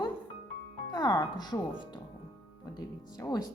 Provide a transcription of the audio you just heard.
Так, жовтого. Подивіться, ось.